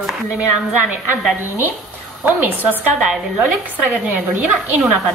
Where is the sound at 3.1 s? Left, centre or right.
Centre.